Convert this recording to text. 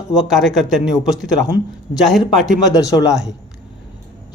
व कार्यकर्त्यांनी उपस्थित राहून जाहीर पाठिंबा दर्शवला आहे.